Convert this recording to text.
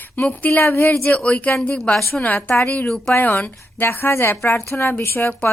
মুক্তিলাভের যে ঐকান্তিক বাসনা, তারই রূপায়ণ দেখা যায় প্রার্থনা বিষয়ক।